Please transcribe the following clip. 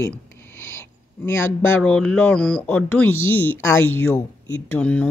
Ní agbára Ọlọ́run, ọdún yìí, ayọ̀, ìdùnnú.